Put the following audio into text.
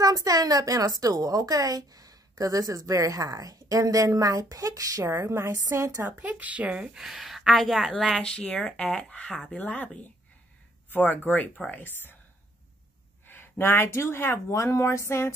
I'm standing up in a stool, okay? Because this is very high. And then my picture, my Santa picture, I got last year at Hobby Lobby for a great price. Now, I do have one more Santa.